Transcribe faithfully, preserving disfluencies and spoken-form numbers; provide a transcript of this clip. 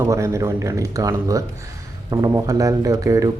പറയുന്നൊരു വണ്ടിയാണ് ഈ കാണുന്നത്. നമ്മുടെ മോഹൻലാലിന്റെ ഒക്കെ ഒരു.